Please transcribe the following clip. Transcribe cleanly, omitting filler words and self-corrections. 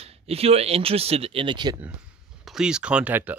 If you are interested in a kitten, please contact us.